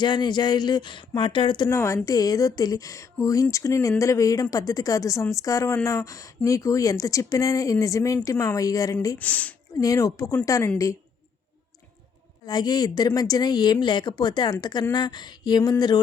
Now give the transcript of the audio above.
నిజాలు మాట్లాడుతున్నావు అంతే. ఏదో ఊహించుకుని నిందలు వేయడం పద్ధతి కాదు. సంస్కారం అన్న నీకు ఎంత చెప్పినా నిజమేంటి మావయ్యగారండి? నేను ఒప్పుకుంటానండి. అలాగే ఇద్దరి మధ్యన ఏం లేకపోతే అంతకన్నా ఏముంది?